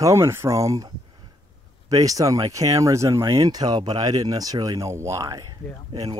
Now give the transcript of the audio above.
Coming from based on my cameras and my intel, but I didn't necessarily know why. Yeah. And